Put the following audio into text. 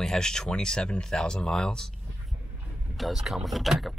It has 27,000 miles. It does come with a backup.